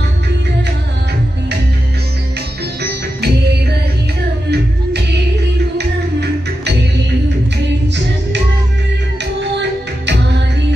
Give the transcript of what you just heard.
ദേവഹിതം ദേവിമുഖം തെളിയും വെൺചന്ദ്രൻ പോൽ.